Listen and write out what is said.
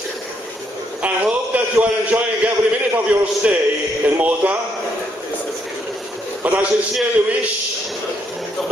I hope that you are enjoying every minute of your stay in Malta, but I sincerely wish